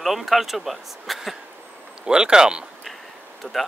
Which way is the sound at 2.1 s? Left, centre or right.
Centre.